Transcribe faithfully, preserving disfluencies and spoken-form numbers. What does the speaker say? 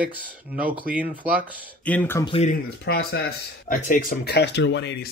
No clean flux. In completing this process, I take some Kester one eighty-six.